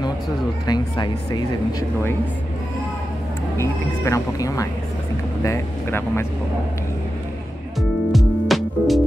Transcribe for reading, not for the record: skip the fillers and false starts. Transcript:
Minutos, o trem sai 6:22 e tem que esperar um pouquinho mais. Assim que eu puder, gravo mais um pouco.